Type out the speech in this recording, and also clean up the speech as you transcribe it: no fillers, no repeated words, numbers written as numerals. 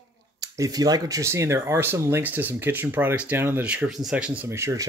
If you like what you're seeing, there are some links to some kitchen products down in the description section, so make sure to check